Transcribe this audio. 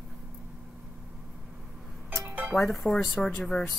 Why the Four of Swords reversed?